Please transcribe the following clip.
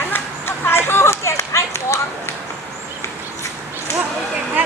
เขาถ่ายเขาแจกขายของ แจกขาย